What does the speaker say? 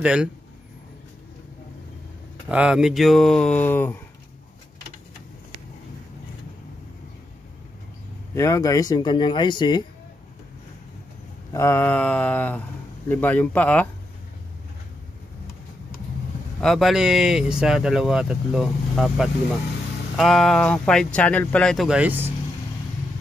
Model. Medyo yeah guys, yung kanyang IC, lima yung paa. Bali, isa, dalawa, tatlo, apat, lima. 5 channel pala ito guys.